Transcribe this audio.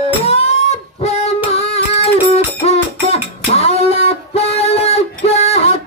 ಕೋಪ ಮಾಡಿ ಕುಂತ.